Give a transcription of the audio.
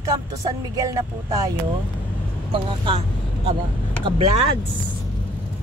Welcome to San Miguel na po tayo, mga ka-vlogs.